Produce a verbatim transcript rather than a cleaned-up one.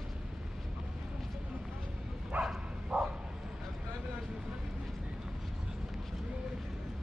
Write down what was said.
(no speech)